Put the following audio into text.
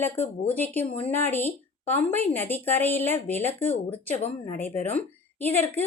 விளக்கு பூஜைக்கு முன்னாடி பம்பை நதிக்கரையில விளக்கு உற்சவம் நடைபெறும். இதற்கு